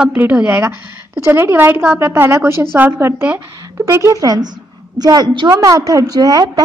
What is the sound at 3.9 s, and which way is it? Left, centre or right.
A woman's voice, right.